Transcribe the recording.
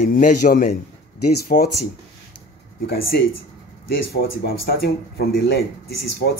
Measurement, this is 40. You can see it. This is 40, but I'm starting from the length. This is 40.